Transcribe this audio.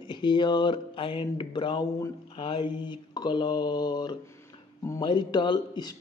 hair and brown eye color. Marital